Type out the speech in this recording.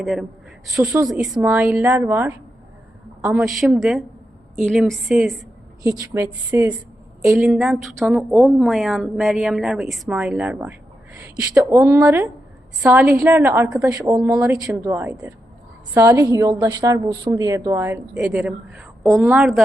Ederim. Susuz İsmailler var ama şimdi ilimsiz, hikmetsiz, elinden tutanı olmayan Meryemler ve İsmailler var. İşte onları salihlerle arkadaş olmaları için dua ederim. Salih yoldaşlar bulsun diye dua ederim. Onlar da